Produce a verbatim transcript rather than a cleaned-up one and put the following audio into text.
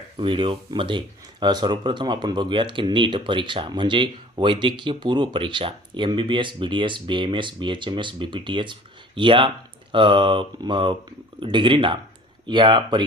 व्हिडिओमध्ये अ, सर्वप्रथम आपण बघूयात की नीट परीक्षा म्हणजे वैद्यकीय पूर्व परीक्षा M B B S, B D S, B M S, B H M S, B P T H या अ, म, डिग्रीना या परीक्षा.